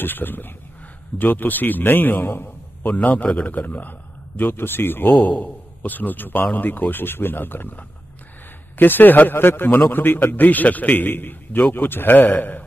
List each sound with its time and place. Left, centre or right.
0.0 s a man's voice: left